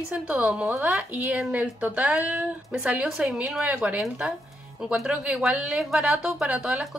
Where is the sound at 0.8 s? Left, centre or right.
Centre.